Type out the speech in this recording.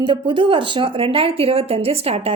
இந்த புது வருஷம் 2025 ஸ்டார்ட்.